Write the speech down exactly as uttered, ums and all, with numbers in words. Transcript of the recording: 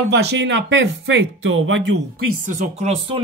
Salva cena perfetto, voglio, questi sono crostoni.